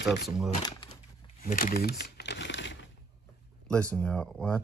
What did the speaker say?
Up some little Mickey D's. Listen, y'all, when I